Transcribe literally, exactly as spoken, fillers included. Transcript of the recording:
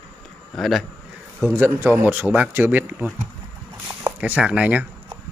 Đấy, đây, hướng dẫn cho một số bác chưa biết luôn. Cái sạc này nhá.